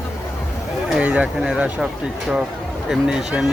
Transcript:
এই দেখেন এরা সব টিকটক এমনি সেমনি।